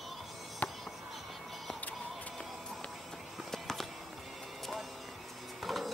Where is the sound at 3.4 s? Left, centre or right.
Centre.